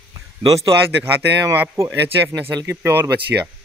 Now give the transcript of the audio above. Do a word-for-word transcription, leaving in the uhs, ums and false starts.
दोस्तों आज दिखाते हैं हम आपको एच एफ नस्ल की प्योर बछिया।